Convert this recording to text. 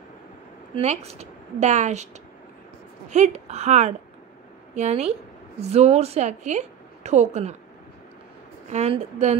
Next, dashed, hit hard, यानी ज़ोर से आके ठोकना। And the